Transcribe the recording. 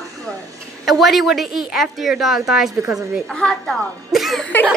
And what do you want to eat after your dog dies because of it? A hot dog.